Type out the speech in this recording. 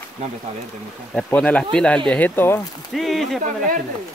No, hombre, está verde, muchacho. Le pone las pilas el viejito. Sí, se pone las pilas.